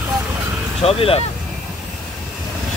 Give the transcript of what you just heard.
সবই লাভ।